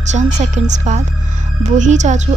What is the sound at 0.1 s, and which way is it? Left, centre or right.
A woman's voice, right.